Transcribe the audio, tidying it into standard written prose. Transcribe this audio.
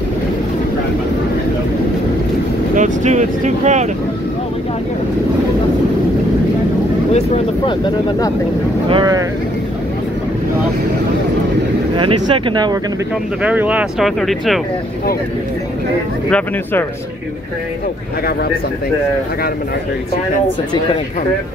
No, it's too crowded. Oh, we got here. At least we're in the front, better than nothing. All right. Any second now, we're going to become the very last R32. Revenue service. Oh, I got Rob something. I got him an R32 pin since he couldn't come.